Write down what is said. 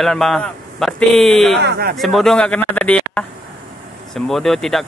Jalan Bang. Berarti Sembodo nggak kena tadi ya. Sembodo tidak.